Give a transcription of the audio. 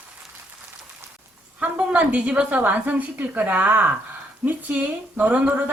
한 번만 뒤집어서 완성시킬 거라 밑이 노릇노릇.